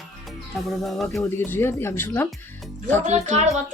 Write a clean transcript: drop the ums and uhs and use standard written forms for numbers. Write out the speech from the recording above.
তারপরে বাবাকে ওদিকে শুয়ে দিয়ে আমি শুনলাম। তারপরে।